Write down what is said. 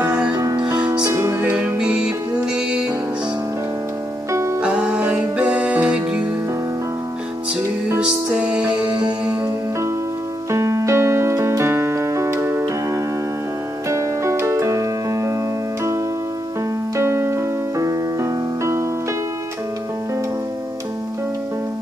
So hear me please, I beg you to stay.